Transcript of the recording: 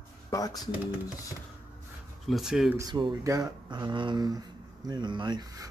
Boxes. So let's see what we got. Need a knife.